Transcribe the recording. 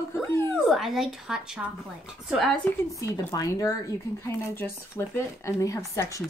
Cookies. Ooh, I like hot chocolate. So as you can see, the binder, you can kind of just flip it and they have sections.